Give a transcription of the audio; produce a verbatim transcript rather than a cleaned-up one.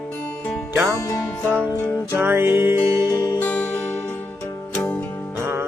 จำฝังใจ